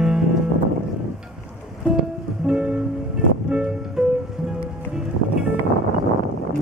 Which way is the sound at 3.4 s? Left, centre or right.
Right.